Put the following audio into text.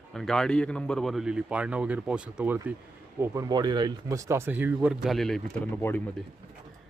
आणि गाडी एक नंबर बनवलेली. पाळणा वगैरे पाहू शकता वरती, ओपन बॉडी राहील. मस्त असं हेवी वर्क झालेलं आहे मित्रांनो बॉडीमध्ये.